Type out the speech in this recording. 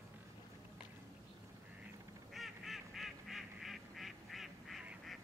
(no speech)